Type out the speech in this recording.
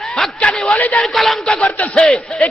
হক্কানি ওলিদের কলঙ্ক করতেছে।